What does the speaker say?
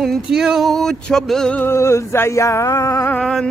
You trouble Zion.